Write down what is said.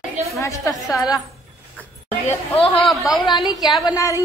नाश्ता सारा। ओहो बहू रानी क्या बना रही?